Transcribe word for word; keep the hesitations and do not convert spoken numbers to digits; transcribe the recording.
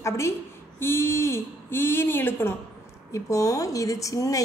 அப்படி ஈ ஈன்னு இழுக்கணும். இப்போ இது சின்ன.